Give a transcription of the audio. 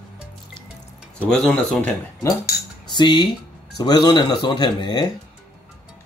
စပွဲစွန်းနှစ်စွန်းထည့်မယ်နော်။ဆီစားပွဲဇွန်းနဲ့နှစ်ဇွန်းထည့်မယ်။